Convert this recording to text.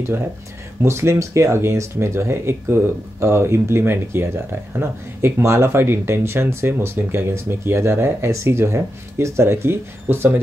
जो है मुस्लिम्स के अगेंस्ट में जो है एक इम्प्लीमेंट किया जा रहा है ना, एक मालाफाइड इंटेंशन से मुस्लिम के अगेंस्ट में किया जा रहा है। ऐसी जो है इस तरह की उस समय।